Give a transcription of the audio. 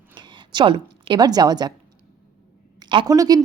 চলো এবার যাওয়া যাক। এখনও কিন্তু।